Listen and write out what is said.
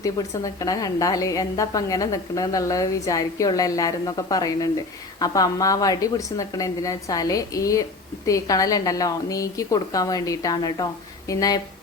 പിടിച്ച് നിൽക്കണ കണ്ടാൽ എന്താ ഇങ്ങനെ നിൽക്കണെന്നുള്ളത് വിചാരിക്കുള്ളൂ എല്ലാവരും എന്നൊക്കെ പറയുന്നുണ്ട്. അപ്പം അമ്മ ആ വടി പിടിച്ച് നിൽക്കണ എന്തിനാ വെച്ചാൽ ഈ തീക്കണലുണ്ടല്ലോ നീക്കി കൊടുക്കാൻ വേണ്ടിയിട്ടാണ് കേട്ടോ. പിന്നെ.